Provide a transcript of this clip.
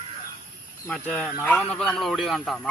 മറ്റേ മഴ വന്നപ്പോൾ നമ്മൾ ഓടിയതാണ് കേട്ടോ.